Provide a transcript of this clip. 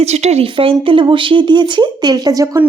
কিছুটা রিফাইন তেল বসিয়ে দিয়েছি। তেলটা যখন